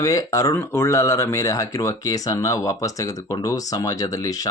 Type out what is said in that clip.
ಅರುಣ್ ಉಳ್ಳಾಲರ ಮೇಲೆ ಹಾಕಿರುವ ಕೇಸನ್ನ ವಾಪಸ್ ತೆಗೆದುಕೊಂಡು ಸಮಾಜದಲ್ಲಿ.